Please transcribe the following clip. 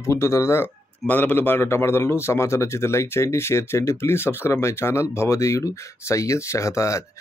పూర్తి తర్వాత మదనపల్లి మార్కెట్ టమాటా ధరలు. సమాచారం నచ్చితే లైక్ చేయండి, షేర్ చేయండి. Please subscribe my channel. భవదీయుడు Syed Shahtaj.